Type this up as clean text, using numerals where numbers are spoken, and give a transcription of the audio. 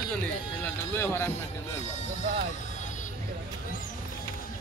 লয়ে।